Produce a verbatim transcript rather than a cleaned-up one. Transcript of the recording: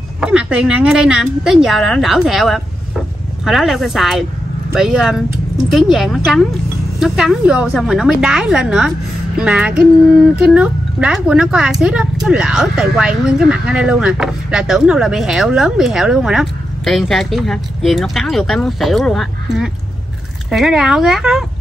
Cái mặt Tiền nè, ngay đây nè, tới giờ là nó đỡ sẹo rồi. Hồi đó leo cây xài bị um, kiến vàng nó cắn, nó cắn vô xong rồi nó mới đái lên nữa. Mà cái cái nước đái của nó có axit đó, nó lỡ tì quầy nguyên cái mặt ngay đây luôn nè, là tưởng đâu là bị hẹo lớn, bị hẹo luôn rồi đó. Tiền sao chứ hả? Vì nó cắn vô cái muốn xỉu luôn á. Ừ. Thì nó đau gắt đó.